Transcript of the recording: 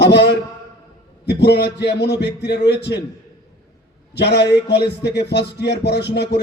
আবার ত্রিপুরা রাজ্যে এমনও ব্যক্তিরা রয়েছেন যারা এই কলেজ থেকে ফার্স্ট ইয়ার পড়াশোনা করে।